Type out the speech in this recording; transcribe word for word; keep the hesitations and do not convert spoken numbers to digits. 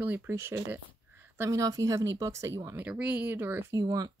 Really appreciate it. Let me know if you have any books that you want me to read, or if you want